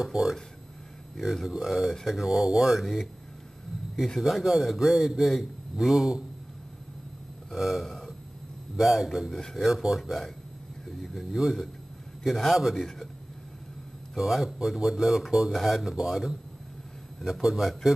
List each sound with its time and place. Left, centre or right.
0.0 s a man's voice: centre
2.8 s a man's voice: centre
4.2 s a man's voice: centre
7.5 s a man's voice: centre
7.8 s a sound: centre
8.7 s a man's voice: centre
10.9 s a sound: centre
11.3 s a man's voice: centre
14.1 s speech: centre